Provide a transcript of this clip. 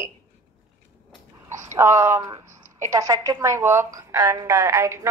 It affected my work and I did not.